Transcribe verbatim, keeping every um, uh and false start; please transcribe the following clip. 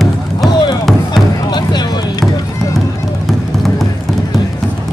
そうよ。だっておい。